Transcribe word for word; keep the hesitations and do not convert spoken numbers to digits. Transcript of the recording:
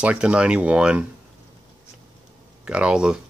Like the ninety-one. Got all the